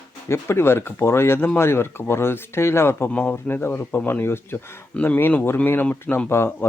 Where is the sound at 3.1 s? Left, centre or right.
Centre.